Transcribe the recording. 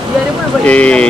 Et